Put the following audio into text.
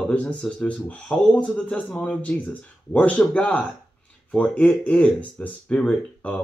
Brothers and sisters who hold to the testimony of Jesus, worship God, for it is the spirit of